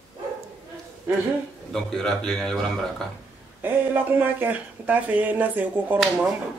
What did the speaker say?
Donc i rappelé ne yɔrɔ bara kan. I la kuma kɛ, n t'a fɛ i ye na se ko kɔrɔ ma.